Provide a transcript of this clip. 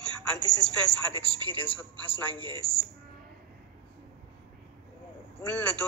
And this is first hand experience for the past 9 years. La.